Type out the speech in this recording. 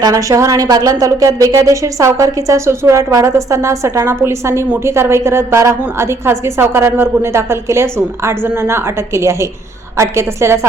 सटाणा शहर आणि बागलाण तालुक्यात बेकायदेशीर सावकारकीचा सुळसुळाट वाढत असताना सटाणा पोलिसांनी मोठी कारवाई करत 12हून अधिक खासगी सावकारांवर गुन्हे दाखल केले असून 8 जणांना अटक केली आहे. अटकेत असलेल्या.